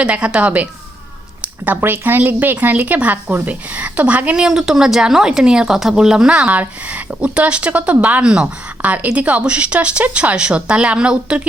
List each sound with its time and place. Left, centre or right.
0.0 s speech: centre
1.6 s speech: right
4.4 s a woman's voice: centre